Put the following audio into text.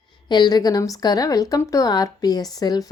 ಎಲ್ರಿಗೂ ನಮಸ್ಕಾರ. Welcome to RPSL.